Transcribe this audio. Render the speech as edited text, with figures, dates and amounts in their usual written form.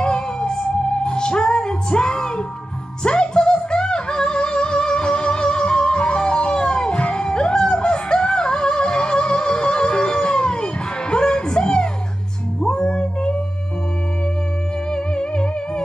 Shine and take to the sky, love the sky, but until morning.